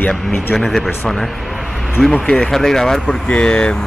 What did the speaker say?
Había millones de personas. Tuvimos que dejar de grabar porque